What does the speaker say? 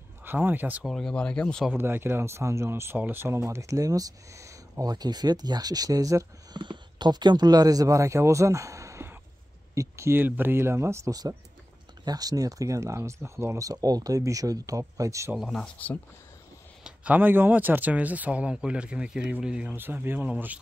Hammani kasb-koriga baraka, musofirda akalarimiz tan joni sog'lik, salomatlik tilaymiz. Alloh kayfiyat, yaxshi ishlaysizlar. Topgan pullaringizni baraka bo'lsin. 2 yil, 1 yil emas do'stlar. Yaxshi niyat qilganlarimizda Xudo xohlasa 6 oy, 5 oyda topib qaytishni Alloh nasib qilsin. Hammaga omad, charchamaysiz, sog'lom qo'ylar kimga kerak bo'ladigan bo'lsa, bemalol murojaat.